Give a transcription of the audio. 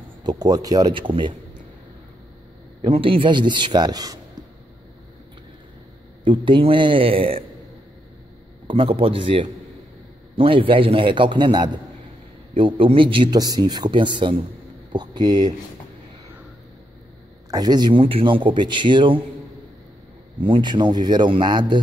Tocou aqui, é hora de comer. Eu não tenho inveja desses caras. Eu tenho como é que eu posso dizer? Não é inveja, não é recalque, não é nada. Eu medito assim, fico pensando. Porque às vezes muitos não competiram, muitos não viveram nada.